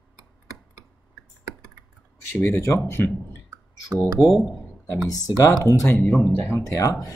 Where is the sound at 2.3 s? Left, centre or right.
Left.